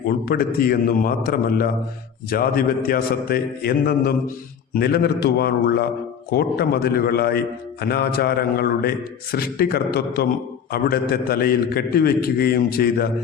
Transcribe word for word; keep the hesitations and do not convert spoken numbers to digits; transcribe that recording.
ഉൾപ്പെടുത്തിയെന്നു മാത്രമല്ല, ജാതിവ്യത്യാസത്തെ എന്നെന്നും നിലനിർത്തുവാനുള്ള കോട്ടമതിലുകളായി അനാചാരങ്ങളുടെ സൃഷ്ടികർത്തൃത്വം അവിടത്തെ തലയിൽ കെട്ടിവയ്ക്കുകയും ചെയ്ത.